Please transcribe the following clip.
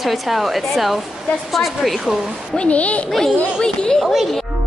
Hotel itself, which is pretty cool. We need.